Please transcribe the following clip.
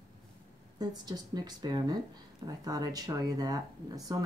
That's just an experiment, but I thought I'd show you that. So